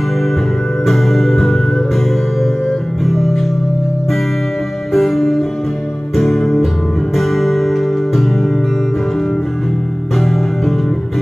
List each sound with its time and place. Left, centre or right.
0.8 s music: centre
3.0 s organ: centre
4.9 s music: centre
10.1 s music: centre